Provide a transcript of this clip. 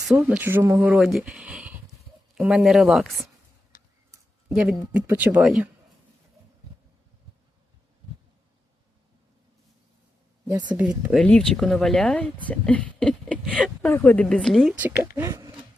На чужому городі. У мене релакс. Я відпочиваю. Я собі лівчик воно валяється. Ходить без лівчика.